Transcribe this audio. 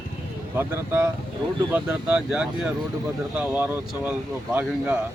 భద్రత, రోడ్డు భద్రత, జాతీయ రోడ్డు భద్రత వారోత్సవాల్లో భాగంగా.